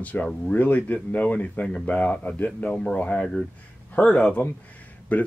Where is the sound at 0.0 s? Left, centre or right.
Left.